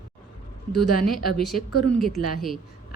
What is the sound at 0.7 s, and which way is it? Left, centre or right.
Speech, centre.